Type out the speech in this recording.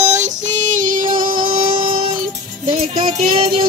Sí, hoy, deja que Dios.